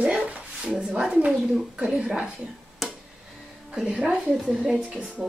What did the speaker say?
Називати ми його будемо каліграфія. Каліграфія — це грецьке слово.